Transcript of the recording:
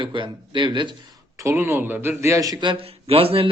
Koyan devlet Tolunoğulları'dır. Diğer şıklar Gazneliler.